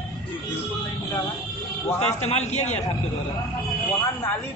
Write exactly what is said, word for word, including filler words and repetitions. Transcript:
जी बिल्कुल नहीं मिला है। उसका इस्तेमाल किया गया था आपके द्वारा? वहाँ नाली।